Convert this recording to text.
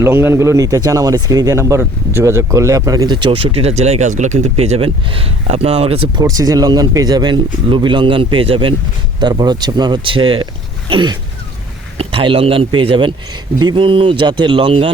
লঙ্গানগুলো নিতে চান আমার স্ক্রিনে দেওয়া নাম্বার যোগাযোগ করলে আপনারা কিন্তু 64টা জেলায় গাছগুলো কিন্তু পেয়ে যাবেন। আপনারা আমার কাছে 4 সিজন লঙ্গান পেয়ে যাবেন, লুবি লঙ্গান পেয়ে যাবেন, তারপর হচ্ছে আপনার হচ্ছে থাই লঙ্গান পেয়ে যাবেন, বিভিন্ন জাতের লঙ্গান।